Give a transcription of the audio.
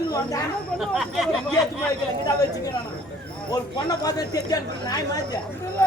வந்தேன். எங்கேயே சும்மா வைக்கிறேன், இங்கதான் வச்சுக்கிறேன் நான். ஒரு பொண்ணை பார்த்தா தெரிஞ்சு நாய் மாதிரி.